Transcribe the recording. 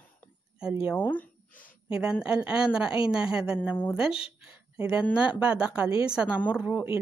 اليوم. إذا الآن رأينا هذا النموذج. إذا بعد قليل سنمر.